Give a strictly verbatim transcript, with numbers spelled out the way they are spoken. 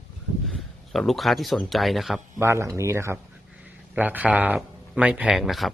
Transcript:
สำหรับลูกค้าที่สนใจนะครับ บ้านหลังนี้นะครับ ราคาไม่แพงนะครับ